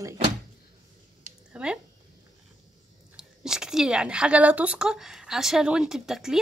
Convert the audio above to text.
تمام، مش كتير يعني، حاجة لا تذكر، عشان وانت بتاكليه.